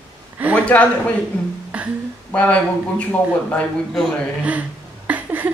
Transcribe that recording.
មួយច្រើនទៀតវិញបាទហើយមួយឆ្ងល់ដៃមួយទៅនេះ។